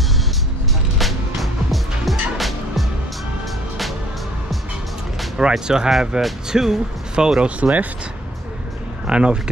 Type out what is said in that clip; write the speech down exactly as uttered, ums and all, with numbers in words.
All right, so I have uh, two photos left. I don't know if you can.